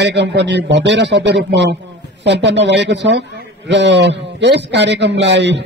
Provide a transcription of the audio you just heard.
कार्यक्रम पनि भव्य र सभ्य रूपमा सम्पन्न भएको छ र यस कार्यक्रमलाई।